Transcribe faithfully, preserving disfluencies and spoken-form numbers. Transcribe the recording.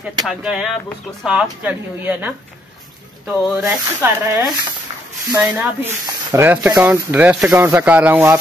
थक गए हैं, अब उसको सांस चढ़ी हुई है ना, तो रेस्ट कर रहे हैं। मैं ना अभी रेस्ट कौन रेस्ट कौन सा कर रहा हूँ? आप।